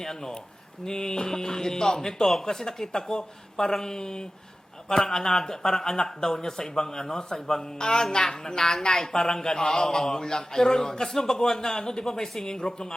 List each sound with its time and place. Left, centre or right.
0.0 s a woman's voice: centre